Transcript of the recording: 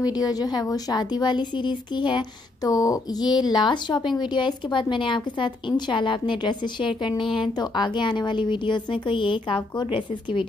Video जो है वो शादी वाली सीरीज़ की है, तो ये last shopping video है। इसके बाद मैंने आपके साथ इंशाल्लाह अपने ड्रेसेस शेयर करने हैं, तो आगे आने वाली वीडियोस में कोई एक आपको ड्रेसेस की वीडियो।